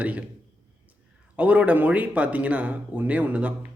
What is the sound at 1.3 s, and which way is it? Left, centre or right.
Speech, centre.